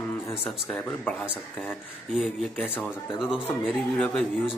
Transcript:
Subscriber बढ़ा सकते हैं, ये कैसे हो सकता है। तो दोस्तों मेरी वीडियो पे व्यूज़